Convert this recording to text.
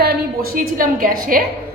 আমি বসিয়েছিলাম গ্যাসে।